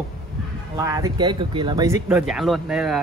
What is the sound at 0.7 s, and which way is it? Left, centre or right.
Speech, centre.